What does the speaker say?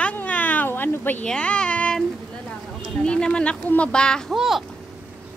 Langaw. Ano ba yan? Hindi naman ako mabaho.